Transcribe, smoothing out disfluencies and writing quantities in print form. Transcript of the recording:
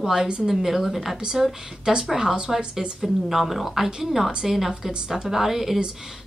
While I was in the middle of an episode. Desperate Housewives is phenomenal. I cannot say enough good stuff about it. It is